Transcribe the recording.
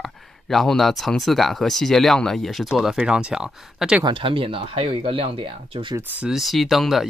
然后呢，层次感和细节量呢也是做的非常强。那这款产品呢，还有一个亮点啊，就是磁吸灯的。